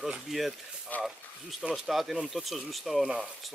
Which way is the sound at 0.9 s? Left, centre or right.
Left.